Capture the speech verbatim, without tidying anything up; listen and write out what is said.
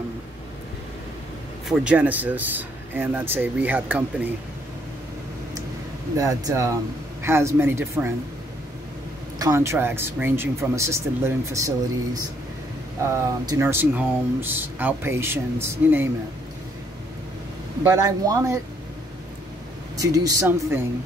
For Genesis, and that's a rehab company that um, has many different contracts ranging from assisted living facilities um, to nursing homes, outpatients, you name it. But I wanted to do something.